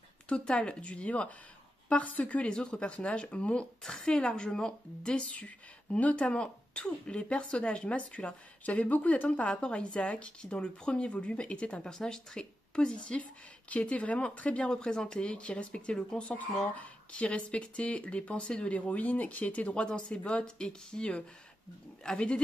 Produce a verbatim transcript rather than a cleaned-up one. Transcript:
totale du livre, parce que les autres personnages m'ont très largement déçue, notamment tous les personnages masculins. J'avais beaucoup d'attentes par rapport à Isaac, qui dans le premier volume était un personnage très positif, qui était vraiment très bien représenté, qui respectait le consentement, qui respectait les pensées de l'héroïne, qui était droit dans ses bottes et qui euh, avait des